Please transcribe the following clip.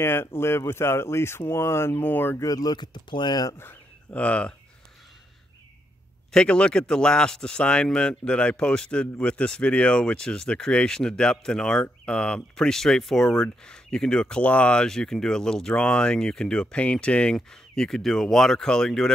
Can't live without at least one more good look at the plant. Take a look at the last assignment that I posted with this video, which is the creation of depth in art. Pretty straightforward. You can do a collage, you can do a little drawing, you can do a painting, you could do a watercolor, you can do whatever.